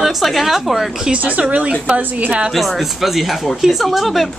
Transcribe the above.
Looks like a half-orc. He's just a really fuzzy half-orc. This fuzzy half-orc. He's a little bit